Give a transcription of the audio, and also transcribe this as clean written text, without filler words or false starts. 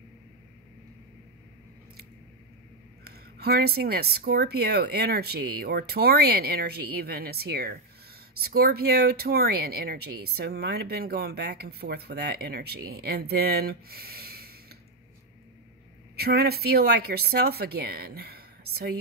Harnessing that Scorpio energy, or Taurian energy even is here. Scorpio, Taurian energy. So might have been going back and forth with that energy. And then trying to feel like yourself again. So